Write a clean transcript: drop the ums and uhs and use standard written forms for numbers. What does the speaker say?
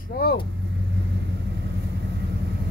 Go!